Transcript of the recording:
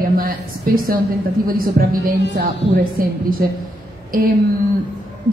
Ma spesso è un tentativo di sopravvivenza puro e semplice.